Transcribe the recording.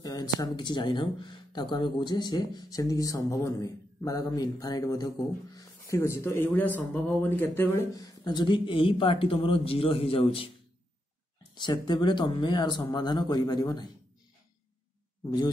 Answer ଆମେ କିଛି ଜାଣିନାହୁଁ, ତାକୁ ଆମେ କହୁଛେ ସେ ସେମିତି କିଛି ସମ୍ଭବ ନୁହେଁ, ବା ତାକୁ ଆମେ ଇନଫାନାଇଟ୍ ମଧ୍ୟ କହୁ। ଠିକ୍ ଅଛି। ତ ଏଇଭଳିଆ ସମ୍ଭବ ହେବନି କେତେବେଳେ ନା ଯଦି ଏଇ ପାର୍ଟଟି ତମର ଜିରୋ ହେଇଯାଉଛି, ସେତେବେଳେ ତମେ ଆର ସମାଧାନ କରିପାରିବ ନାହିଁ। ବୁଝିହେଉଛି?